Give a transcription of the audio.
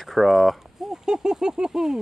Craw.